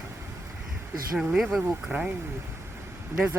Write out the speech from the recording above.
Жили ви в Україні, де за